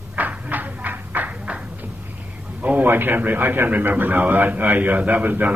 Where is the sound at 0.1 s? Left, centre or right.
Right.